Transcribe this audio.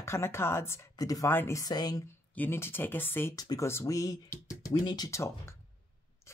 Arcana cards, the divine is saying you need to take a seat because we need to talk.